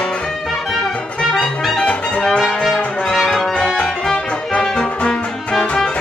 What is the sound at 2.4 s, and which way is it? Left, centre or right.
Brass instrument, centre.